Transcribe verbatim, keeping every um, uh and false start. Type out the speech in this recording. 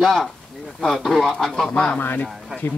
หญ้าเอ่อถั่วอัลฟา มามานี่ทีม